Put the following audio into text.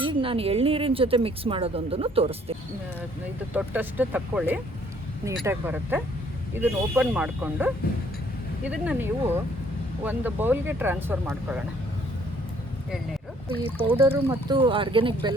ಈಗ ನಾನು ಎಳ್ನೀರಿನ ಜೊತೆ ಮಿಕ್ಸ್ ಮಾಡೋದೊಂದನ್ನು ತೋರಿಸ್ತೀನಿ. ಇದು ತೊಟ್ಟಷ್ಟು ತಕ್ಕೊಳ್ಳಿ, ನೀಟಾಗಿ ಬರುತ್ತೆ. ಇದನ್ನು ಓಪನ್ ಮಾಡಿಕೊಂಡು ಇದನ್ನು ನೀವು ಒಂದು ಬೌಲ್ಗೆ ಟ್ರಾನ್ಸ್ಫರ್ ಮಾಡ್ಕೊಳ್ಳೋಣ ಎಳ್ನೀರು. ಈ ಪೌಡರು ಮತ್ತು ಆರ್ಗ್ಯಾನಿಕ್ ಬೆಲ್ಲ.